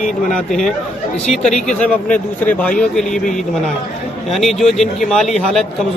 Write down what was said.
ईद मनाते हैं, इसी तरीके से हम अपने दूसरे भाइयों के लिए भी ईद मनाएं। यानी जो जिनकी माली हालत कमज़ोर।